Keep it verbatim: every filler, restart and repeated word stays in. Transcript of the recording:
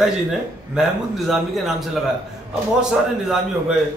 जी ने महमूद निज़ामी के नाम से लगाया। अब बहुत सारे निज़ामी हो गए।